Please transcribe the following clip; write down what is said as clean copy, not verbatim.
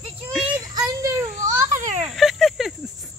The tree is underwater.